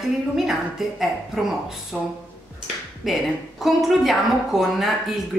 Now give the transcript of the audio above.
L'illuminante è promosso. Bene, concludiamo con il